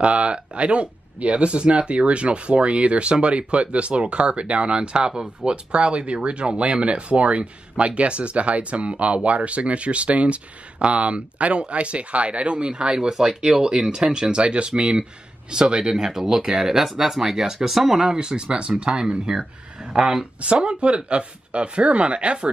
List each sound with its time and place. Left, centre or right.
0.0 s speech: right
12.9 s speech: right
14.3 s speech: right
15.9 s speech: centre
18.0 s speech: right